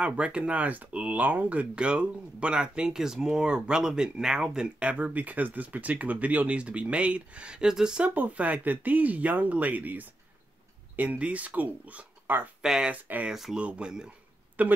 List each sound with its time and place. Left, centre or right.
0.0 s speech: centre
8.1 s speech: centre
12.6 s speech: centre
12.9 s speech: centre
13.3 s speech: centre